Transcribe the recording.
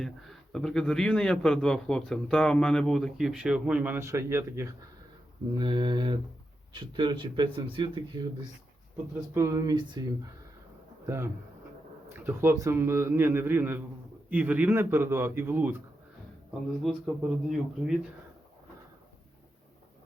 Наприклад, Рівне я передавав хлопцям. Та в мене був такий ще огонь, у мене ще є таких 4 чи 5 самців, таких десь по 3,5 місяці їм. Та. То хлопцям, ні, не в Рівне, і в Рівне передавав, і в Луцьк. Але з Луцька передаю привіт.